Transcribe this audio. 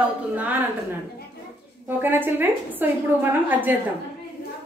అవుతుందా అని అంటున్నాడు. ఓకేనా చిల్డ్రన్? సో ఇప్పుడు మనం అది చేద్దాం.